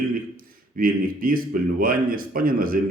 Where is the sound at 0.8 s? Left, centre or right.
Right.